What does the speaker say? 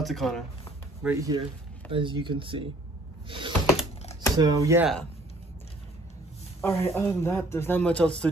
Katakana right here, as you can see. So yeah. Alright, other than that, there's not much else to